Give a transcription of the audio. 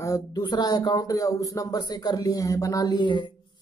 दूसरा अकाउंट उस नंबर से कर लिए हैं, बना लिए हैं।